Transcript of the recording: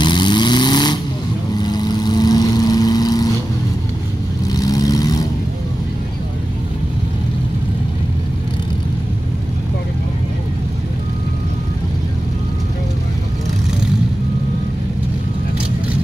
(no speech)